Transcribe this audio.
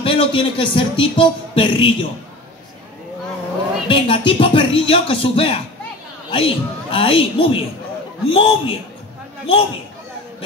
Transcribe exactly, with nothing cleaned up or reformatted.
Pelo tiene que ser tipo perrillo. Venga, tipo perrillo, que subea. Ahí, ahí, muy bien, muy bien, muy bien.